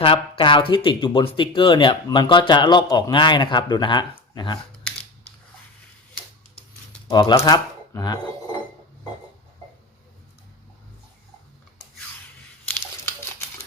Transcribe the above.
ครับกาวที่ติดอยู่บนสติกเกอร์เนี่ยมันก็จะลอกออกง่ายนะครับดูนะฮะนะฮะ ออกแล้วครับนะฮะ